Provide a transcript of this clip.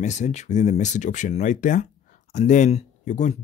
Message within the message option right there, and then you're going to